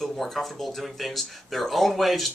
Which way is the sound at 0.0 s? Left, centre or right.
Centre.